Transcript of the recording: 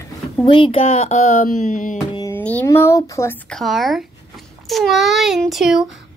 We got Nemo plus car. 1, 2.